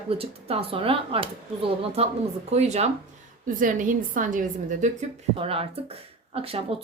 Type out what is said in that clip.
Çıktıktan sonra artık buzdolabına tatlımızı koyacağım. Üzerine Hindistan cevizimi de döküp sonra artık akşam.